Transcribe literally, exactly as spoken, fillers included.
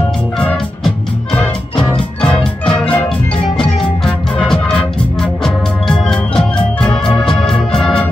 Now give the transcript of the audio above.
(no speech)